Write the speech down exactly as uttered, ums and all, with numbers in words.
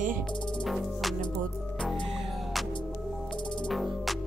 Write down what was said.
हमने बहुत।